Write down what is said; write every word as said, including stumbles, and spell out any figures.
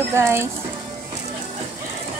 Guys.